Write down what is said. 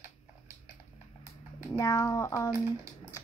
Now,